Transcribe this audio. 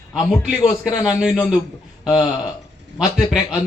ಆ ಮುಟ್ಲಿಗೋಸ್ಕರ ನಾನು ಇನ್ನೊಂದು ಮತ್ತೆ.